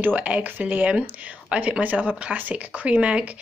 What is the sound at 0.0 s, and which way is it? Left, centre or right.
Speech, right.